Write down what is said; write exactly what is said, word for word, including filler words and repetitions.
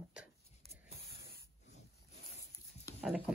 Olha como